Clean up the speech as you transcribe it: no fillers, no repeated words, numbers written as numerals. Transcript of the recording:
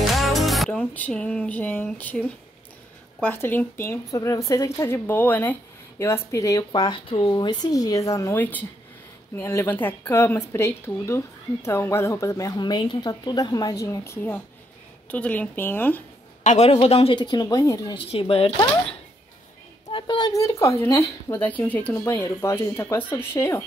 Prontinho, gente. Quarto limpinho. Só pra vocês aqui tá de boa, né? Eu aspirei o quarto esses dias à noite. Levantei a cama, aspirei tudo. Então, o guarda-roupa também arrumei. Então, tá tudo arrumadinho aqui, ó. Tudo limpinho. Agora eu vou dar um jeito aqui no banheiro, gente. Que o banheiro tá pela misericórdia, né? Vou dar aqui um jeito no banheiro. O balde ali tá quase todo cheio, ó.